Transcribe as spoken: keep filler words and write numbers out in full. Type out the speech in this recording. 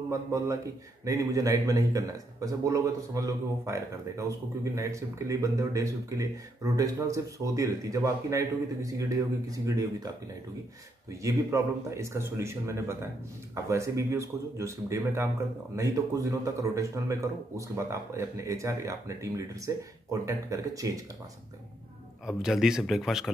मत बोलना कि नहीं नहीं मुझे नाइट में नहीं करना है सर, वैसे बोलोगे तो समझ लो कि वो फायर कर देगा उसको, क्योंकि नाइट शिफ्ट के लिए बंदे और डे शिफ्ट के लिए रोटेशनल शिफ्ट होती रहती है। जब आपकी नाइट होगी तो किसी की डे होगी, किसी की डे होगी तो आपकी नाइट होगी। तो ये भी प्रॉब्लम था, इसका सोल्यूशन मैंने बताया। आप वैसे B P Os खोजो जो सिर्फ डे में काम करते हो, नहीं तो कुछ दिनों तक रोटेशनल में करो, उसके बाद आप अपने एच आर या अपने टीम लीडर से कॉन्टैक्ट करके चेंज करवा सकते हो। अब जल्दी से ब्रेकफास्ट कर।